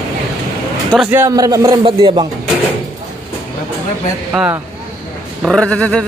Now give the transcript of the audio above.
Terus dia merembet-merembet dia, Bang. Merembet. Ah.